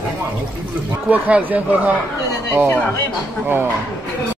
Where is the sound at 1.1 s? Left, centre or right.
Centre.